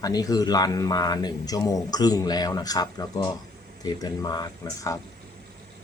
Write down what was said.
อันนี้คือ run มา 1 ชั่วโมงครึ่งแล้วนะครับ แล้วก็เทเป็น mark นะครับ